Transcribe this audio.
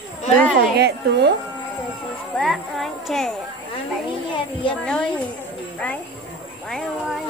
Don't forget to subscribe my channel. But you know, right? Bye.